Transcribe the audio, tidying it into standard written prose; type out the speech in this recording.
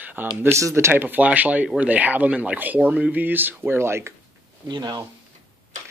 This is the type of flashlight where they have them in like horror movies where, like, you know,